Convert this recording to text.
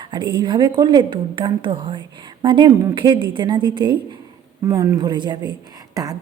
আর এইভাবে করলে দুর্দান্ত হয়, মানে মুখে দিতে না দিতেই মন ভরে যাবে। তার।